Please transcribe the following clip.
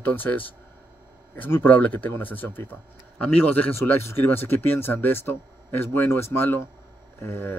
Entonces, es muy probable que tenga una sanción FIFA. Amigos, dejen su like, suscríbanse. ¿Qué piensan de esto? ¿Es bueno? ¿Es malo?